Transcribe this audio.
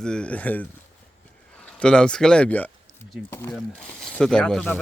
To nam schlebia. Dziękujemy. Ja to Co tam masz? nawet.